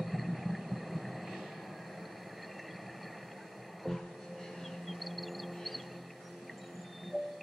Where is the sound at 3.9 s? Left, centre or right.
Centre.